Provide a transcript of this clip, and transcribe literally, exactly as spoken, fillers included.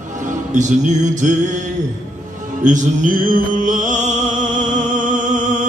It's a new day, it's a new life.